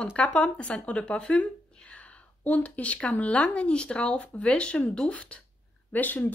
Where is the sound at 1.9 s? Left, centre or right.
Left.